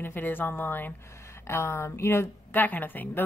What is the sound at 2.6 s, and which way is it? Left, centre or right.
Speech, left.